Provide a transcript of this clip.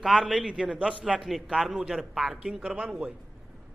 Car લઈ લીધી અને 10 લાખની કારનું જ્યારે પાર્કિંગ કરવાનું હોય.